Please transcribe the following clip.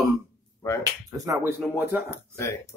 Right. Let's not waste no more time. Hey.